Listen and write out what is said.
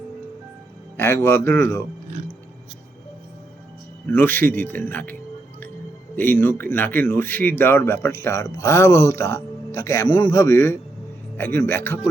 এক ভদ্রলোক নস্যি দিতেন নাকে। এই নাকে নস্যি দেওয়ার ব্যাপারটার ভয়াবহতা তাকে এমনভাবে একজন ব্যাখ্যা।